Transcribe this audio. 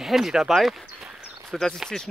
Handy dabei, sodass ich zwischen